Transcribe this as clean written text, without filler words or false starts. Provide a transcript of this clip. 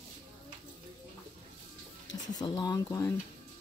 This is a long one.